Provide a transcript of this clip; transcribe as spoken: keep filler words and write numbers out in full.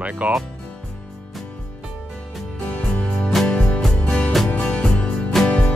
ไม้กอล์ฟ